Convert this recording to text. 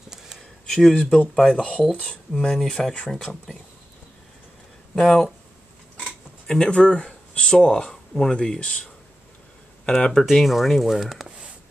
She was built by the Holt Manufacturing Company. Now, I never saw one of these at Aberdeen or anywhere.